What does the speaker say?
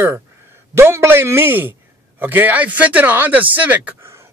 Don't blame me. Okay, I fit in a Honda Civic.